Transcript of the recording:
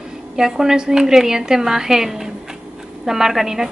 Ya con esos ingredientes más la margarina.